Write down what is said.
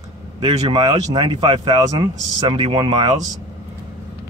There's your mileage, 95,071 miles.